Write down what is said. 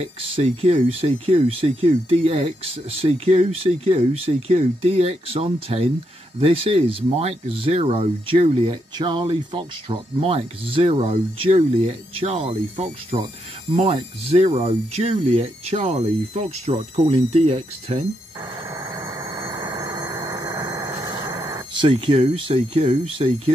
CQ, CQ, CQ, DX, CQ, CQ, CQ, DX on 10. This is Mike 0 Juliet Charlie Foxtrot, Mike 0 Juliet Charlie Foxtrot, Mike 0 Juliet Charlie Foxtrot, calling DX10. CQ, CQ, CQ.